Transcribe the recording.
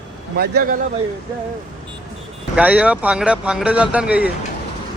मजा करा भाई. गाई फांगड्या फांगड्या चालतात गाई.